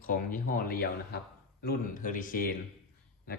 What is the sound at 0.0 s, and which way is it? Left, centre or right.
Speech, left.